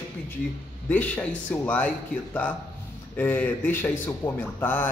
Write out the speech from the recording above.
Pedir, deixa aí seu like, tá? Deixa aí seu comentário.